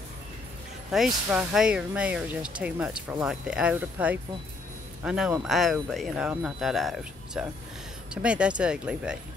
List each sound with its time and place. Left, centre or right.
0.9 s speech: centre